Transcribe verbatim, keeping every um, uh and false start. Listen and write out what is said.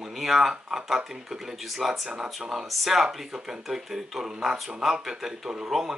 România, atâta timp cât legislația națională se aplică pe întreg teritoriul național, pe teritoriul României.